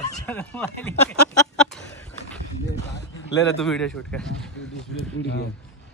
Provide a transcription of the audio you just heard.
ले ले तू वीडियो शूट कर।